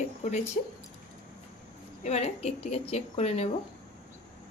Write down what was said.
করেছি। এবারে কেকটিকে চেক করে নেব।